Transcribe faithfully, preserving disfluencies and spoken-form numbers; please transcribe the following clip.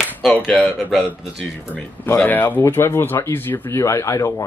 Oh, okay. I'd rather that's easier for me. Oh yeah, but whichever one's easier for you, I, I don't want.